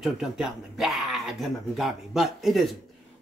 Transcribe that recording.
Jumped out and like, bah, came up and got me. But it isn't.